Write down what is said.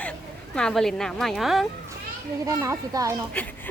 มาบรินน้ำมายัง ยังจะได้หนาวสิตายเนาะ.